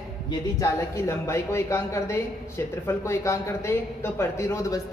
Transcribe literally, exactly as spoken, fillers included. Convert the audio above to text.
यदि चालक की लंबाई को एकांक कर दे, क्षेत्रफल को एकांक कर दे तो प्रतिरोध बचता।